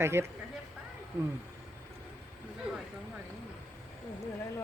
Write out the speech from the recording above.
เฮ็ด ก็เฮ็ดไป มื้อละ 100 200 นี่ มื้อละ